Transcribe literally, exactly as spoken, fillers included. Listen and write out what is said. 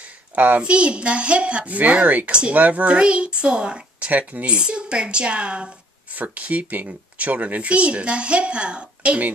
Um, Feed the hippo. Very One, two, clever three, four. Technique. Super job. For keeping children interested. Feed the hippo. Eight. I mean,